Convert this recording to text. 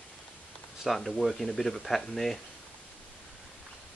Starting to work in a bit of a pattern there.